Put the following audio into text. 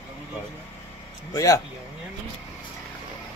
But yeah.